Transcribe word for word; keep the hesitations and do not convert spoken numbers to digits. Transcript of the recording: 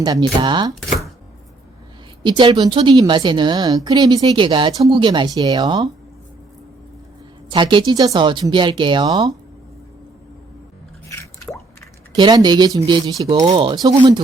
답니다. 입 짧은 초딩 입맛에는 크래미 세 개가 천국의 맛이에요. 작게 찢어서 준비할게요. 계란 네 개 준비해 주시고 소금은 두